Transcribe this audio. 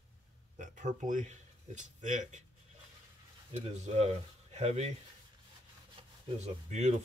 That purpley, it's thick. It is heavy. It is a beautiful.